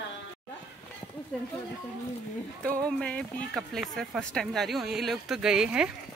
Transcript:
तो मैं भी कपिलेश्वर फर्स्ट टाइम जा रही हूँ, ये लोग तो गए हैं।